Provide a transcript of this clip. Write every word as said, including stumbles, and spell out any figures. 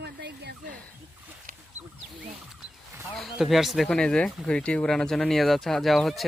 তো ভিউয়ার্স দেখুন, এই যে ঘুড়িটি উড়ানোর জন্য নিয়ে যাচ্ছে যাওয়া হচ্ছে।